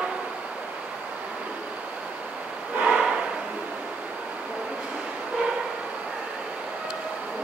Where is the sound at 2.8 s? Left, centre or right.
Right.